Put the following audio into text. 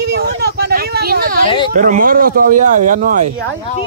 Uno cuando íbamos. Pero muertos todavía ya no hay.